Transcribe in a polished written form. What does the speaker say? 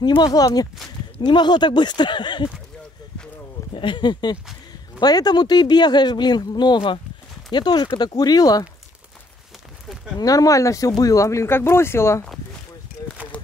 Не могла так быстро. Поэтому ты бегаешь, блин, много. Я тоже когда курила, нормально все было. Блин, как бросила.